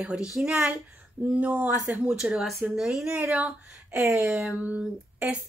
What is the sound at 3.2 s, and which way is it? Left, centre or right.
Speech, centre.